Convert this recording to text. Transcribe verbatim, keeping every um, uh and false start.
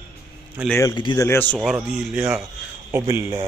اللي هي الجديدة اللي هي الصغيرة دي اللي هي اوبل.